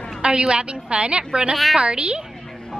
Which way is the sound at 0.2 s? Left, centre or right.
Right.